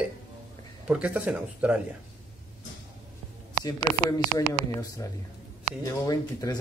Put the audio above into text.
¿Por qué estás en Australia? Siempre fue mi sueño venir a Australia. ¿Sí? Llevo 23